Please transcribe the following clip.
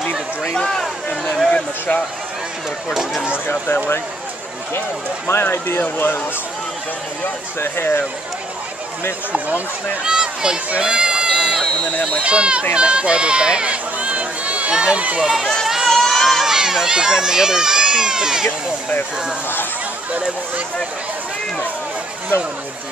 Need to drain it and then give him a shot, but of course it didn't work out that way. My idea was to have Mitch, who long snaps, play center, and then have my son stand that farther back and then throw the ball. You know, because then the other team couldn't get to him fast enough. So they won't let him do that. No, no one would do.